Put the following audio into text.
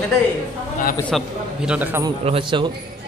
দেই। তাৰপিছত ভিতৰত দেখাম ৰহস্যবোৰ।